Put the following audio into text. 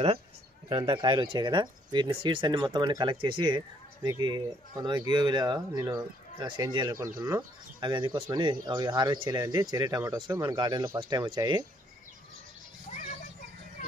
కదా, ఇక్కడంతా కాయలు వచ్చాయి కదా. వీటిని సీడ్స్ అన్ని మొత్తం అన్ని కలెక్ట్ చేసి మీకు కొంతమంది గివ్అవేలో నేను సెండ్ చేయాలనుకుంటున్నాను. అవి అందుకోసమని అవి హార్వెస్ట్ చేయలేదండి. చెర్రీ టమాటోస్ మన గార్డెన్లో ఫస్ట్ టైం వచ్చాయి.